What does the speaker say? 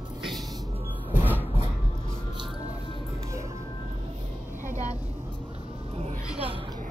Hi, Dad. Look.